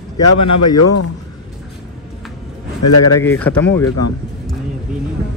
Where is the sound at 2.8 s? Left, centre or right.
Left.